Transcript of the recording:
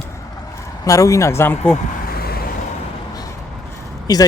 Na ruinach zamku i